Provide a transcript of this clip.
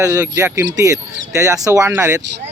ज्या किमती आहेत त्या जास्त वाढणार आहेत.